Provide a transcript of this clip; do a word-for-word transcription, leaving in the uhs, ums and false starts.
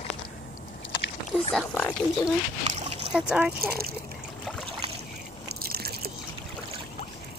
This is how far I can zoom in. That's our cabin.